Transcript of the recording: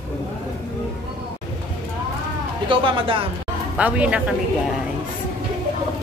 Ikaw ba, madam? Pauwi na kami, guys.